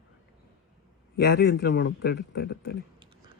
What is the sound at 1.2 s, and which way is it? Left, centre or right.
Speech, left.